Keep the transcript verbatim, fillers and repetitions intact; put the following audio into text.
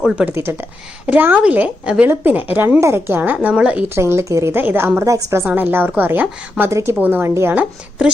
ഉൾപ്പെടുത്തിയിട്ടുണ്ട്. രാവിലെ വെളുപ്പിന് രണ്ടരയ്ക്കാണ് നമ്മൾ ഈ ട്രെയിനിൽ കയറിയത്. ഇത് അമൃത എക്സ്പ്രസ് ആണ്, എല്ലാവർക്കും അറിയാം. മധുരയ്ക്ക് പോകുന്ന വണ്ടിയാണ്.